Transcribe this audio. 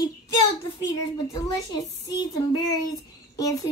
He filled the feeders with delicious seeds and berries and